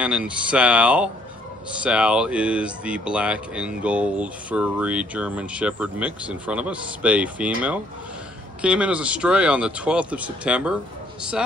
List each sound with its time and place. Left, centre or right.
0.0 s speech: centre